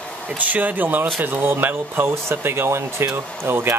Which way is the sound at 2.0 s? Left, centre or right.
Right.